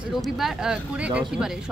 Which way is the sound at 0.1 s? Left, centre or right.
Centre.